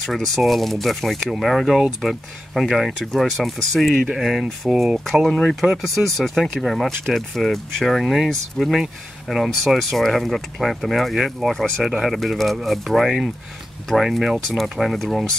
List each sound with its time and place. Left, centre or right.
0.0 s speech: centre
5.3 s speech: centre
5.6 s speech: centre